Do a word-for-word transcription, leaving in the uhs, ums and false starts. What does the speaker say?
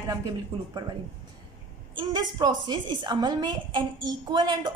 के बिल्कुल ऊपर वाली। In this process, इस अमल में, an equal and.